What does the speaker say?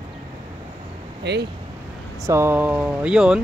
Okay. So, yun.